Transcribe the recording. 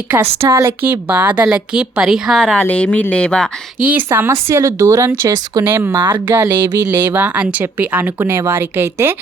కష్టాలకి బాధలకి పరిహారాలేమీ లేవా, ఈ సమస్యలు దూరం చేసుకునే మార్గాలేవీ లేవా అని చెప్పి అనుకునే వారికైతే.